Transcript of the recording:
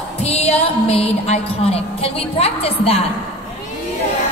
Pia made iconic. Can we practice that?